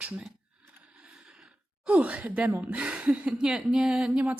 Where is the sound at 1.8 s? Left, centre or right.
Right.